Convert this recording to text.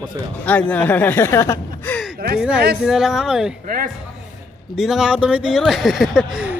Ay, na. Hindi na, easy na lang ako eh. Tres! Hindi na nga ako tumitira eh.